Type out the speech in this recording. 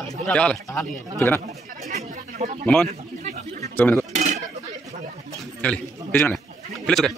क्या हाल है? ठीक है ना? Mamon. So, mena ko. Kele, ke jana? Kele chuke.